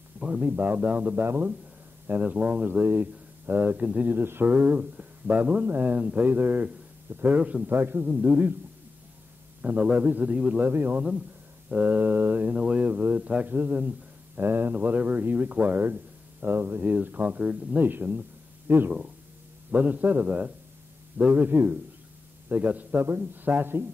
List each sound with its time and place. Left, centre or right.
0.2 s a sound: centre
0.5 s speech: right
0.7 s speech: right
2.8 s speech: right
4.1 s speech: right
9.6 s speech: right
10.6 s speech: right
13.7 s a sound: right
14.4 s speech: right
17.4 s speech: centre
17.8 s speech: right
19.7 s speech: right